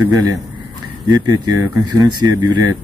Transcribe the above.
Так далее. И опять конферансье объявляет.